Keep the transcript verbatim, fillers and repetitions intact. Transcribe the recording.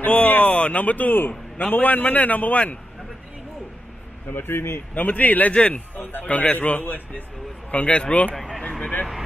Oh, number two. Number one mana? Number one. Number three who? Number three me. Number three, legend. Congrats, bro. Congrats, bro.